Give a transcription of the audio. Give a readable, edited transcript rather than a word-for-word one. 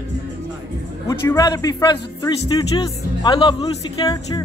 Would you rather be friends with Three Stooges, I Love Lucy character,